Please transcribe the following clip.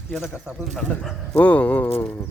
ஏலக்காய் சாப்பிட்றது நல்லது. ஓ ஓ ஓ.